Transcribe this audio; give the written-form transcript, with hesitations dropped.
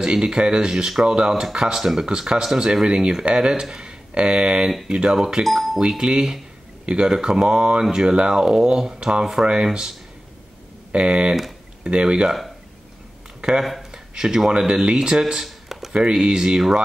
Indicators, you scroll down to custom, because custom's everything you've added, and you double click weekly, you go to command, you allow all time frames, and there we go. Okay, should you want to delete it, very easy, right.